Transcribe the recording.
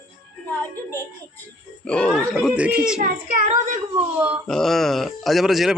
ও ঠাকুর দেখেছি। আজকে আরো দেখবো। হ্যাঁ, আজ আমরা জেলে।